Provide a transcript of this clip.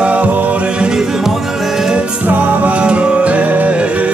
האורן יטמון לב סבא רואה.